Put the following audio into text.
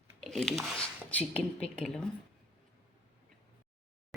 ఇది chicken pickle.